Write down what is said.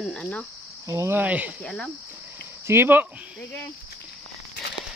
Ano? Oo nga eh. Pakialam. Sige po. Sige.